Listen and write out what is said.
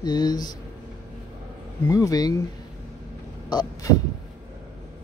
Is moving up.